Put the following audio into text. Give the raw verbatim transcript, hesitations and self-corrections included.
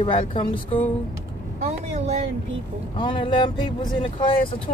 Everybody come to school. Only eleven people. Only eleven people's in the class of twenty.